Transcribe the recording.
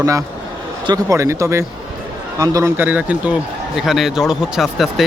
চোখে পড়েনি, তবে আন্দোলনকারীরা কিন্তু এখানে জড়ো হচ্ছে আস্তে আস্তে।